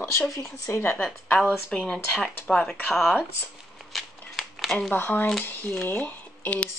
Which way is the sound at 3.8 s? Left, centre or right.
Centre.